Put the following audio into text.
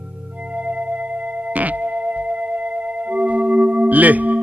ले।